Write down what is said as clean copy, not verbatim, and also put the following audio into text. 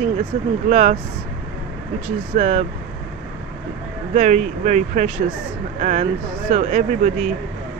A certain glass which is very, very precious, and so everybody.